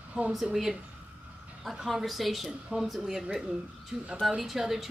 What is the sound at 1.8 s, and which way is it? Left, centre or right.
Speech, centre.